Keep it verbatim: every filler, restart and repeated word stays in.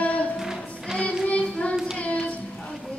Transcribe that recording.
Save me from tears, I'll give.